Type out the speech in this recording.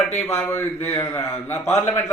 నా పార్లమెంట్.